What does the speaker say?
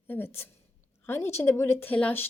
Evet. Hane içinde böyle telaş.